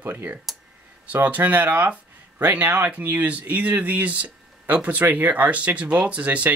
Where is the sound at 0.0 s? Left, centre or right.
Right.